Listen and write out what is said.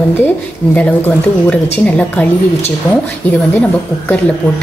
வந்து இந்த அளவுக்கு வந்து ஊற வச்சு நல்லா கழுவி வச்சுருக்கோம். இதை வந்து நம்ம குக்கரில் போட்டு.